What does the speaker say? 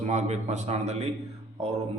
ಆಗಬೇಕು ಮಸಾಣದಲ್ಲಿ ಅವರು.